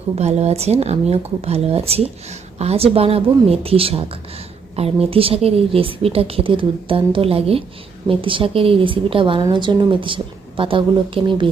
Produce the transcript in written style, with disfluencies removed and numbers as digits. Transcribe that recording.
খুব ভালো আছেন, আমিও খুব ভালো আছি। আজ বানাবো মেথি শাক। আর মেথি শাকের এই রেসিপিটা খেতে দুর্দান্ত লাগে। মেথি শাকের এই রেসিপিটা বানানোর জন্য মেথি পাতাগুলোকে আমি